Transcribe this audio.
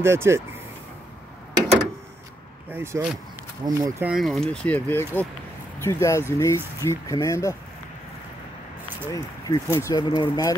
That's it. Okay, so one more time on this here vehicle, 2008 Jeep Commander. Okay, 3.7 automatic.